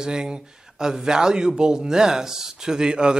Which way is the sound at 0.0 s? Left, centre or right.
Centre.